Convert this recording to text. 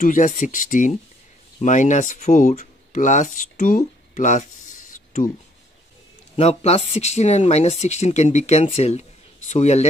2 ja 16 minus 4 plus 2 plus 2. Now plus 16 and minus 16 can be cancelled, so we are left.